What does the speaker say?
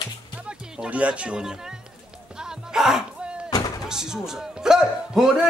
Oria chi ọnya. Ah! Sizoza. Hey! Hode.